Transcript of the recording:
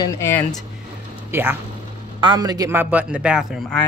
And yeah, I'm gonna get my butt in the bathroom.